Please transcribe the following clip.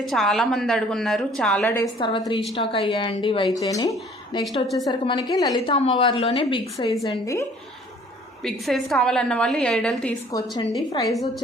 చాలా మంది అడుగున్నారు, చాలా డేస్ తర్వాత రీస్టాక్ అయ్యాయండి ఇవైతేనే. నెక్స్ట్ వచ్చేసరికి మనకి లలిత అమ్మవారిలోనే బిగ్ సైజ్ అండి. బిగ్ సైజ్ కావాలన్న వాళ్ళు ఈ ఐడల్ తీసుకోవచ్చండి. ప్రైస్.